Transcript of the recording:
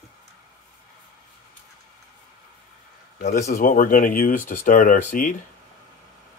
Now this is what we're going to use to start our seed.